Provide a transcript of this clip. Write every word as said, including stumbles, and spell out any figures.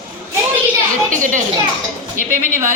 எட்டு கிட்ட இருக்கணும். எப்பயுமே நீ.